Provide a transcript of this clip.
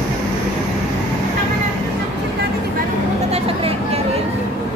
Kasama natin sa natin, di ba? Nung pumunta tayo sa Kerry.